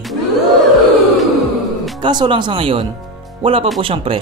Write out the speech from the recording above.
Kaso lang sa ngayon, wala pa po siyang presyo.